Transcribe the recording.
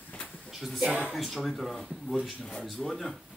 60 tisuća litara godišnja proizvodnja.